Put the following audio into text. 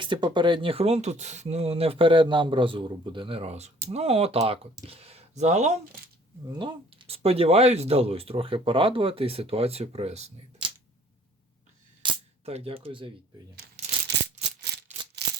Попередніх рун тут, ну, не вперед на амбразуру буде, не разу. Ну, отак от. Загалом, ну, сподіваюсь, вдалося трохи порадувати і ситуацію прояснити. Так, дякую за відповіді.